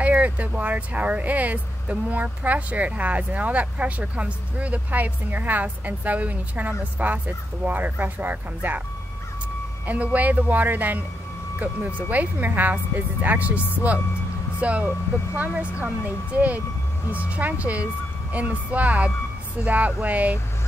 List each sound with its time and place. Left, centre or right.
0.0 s speech: right
9.8 s speech: right